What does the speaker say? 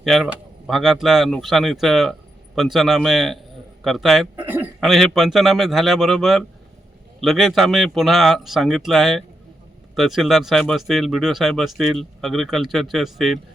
या भागातल्या नुकसानीचं पंचनामे करतायत आणि हे पंचनामे झाल्याबरोबर लगेच आम्ही पुन्हा सांगितलं आहे, तहसीलदार साहेब असतील, BDO साहेब असतील, ॲग्रिकल्चरचे असतील.